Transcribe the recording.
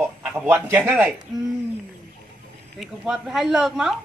អាកវត្តចេះហ្នឹងហើយ វាកវត្តវាឲ្យលើកមក។